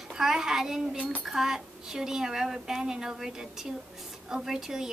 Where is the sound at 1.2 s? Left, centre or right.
Centre.